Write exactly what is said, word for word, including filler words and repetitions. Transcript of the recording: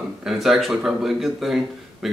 And it's actually probably a good thing.